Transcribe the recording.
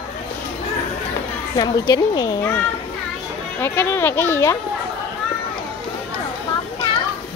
59.000. À, cái đó là cái gì đó?